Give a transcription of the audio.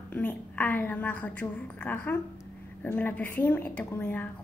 מעל המחט שוב ככה, ומלפפים את הגומייה.